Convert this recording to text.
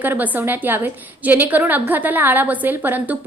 बसवण्यात यावेत, जेणेकरून अपघाताला आळा बसेल. परंतु.